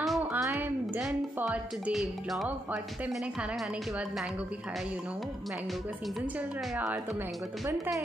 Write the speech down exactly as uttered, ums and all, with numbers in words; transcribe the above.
Now I am done for today vlog. और पता है मैंने खाना खाने के बाद मैंगो भी खाया, you know mango का सीज़न चल रहा है यार, तो मैंगो तो बनता है।